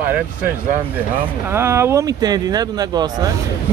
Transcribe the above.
46 anos de ramo. Ah, o homem entende, né, do negócio, né?